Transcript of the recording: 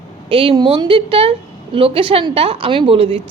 এই মন্দিরটার লোকেশানটা আমি বলে দিচ্ছি।